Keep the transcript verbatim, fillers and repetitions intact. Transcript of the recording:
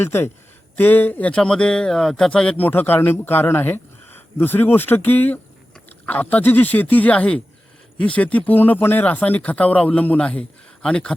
मिळतंय ते याच्यामध्ये अ, त्याचा एक मोठं कारण कारण आहे. दुसरी गोष्ट की आताची जी शेती जी आहे, ही शेती पूर्णपणे रासायनिक खतावर अवलंबून आहे आणि खत.